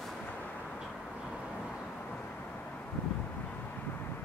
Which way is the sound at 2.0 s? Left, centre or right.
Centre.